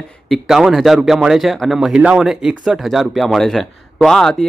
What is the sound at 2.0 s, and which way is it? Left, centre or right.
Speech, centre.